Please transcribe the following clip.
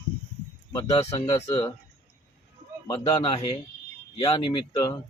मतदारसंघाचं मतदान आहे. यानिमित्त.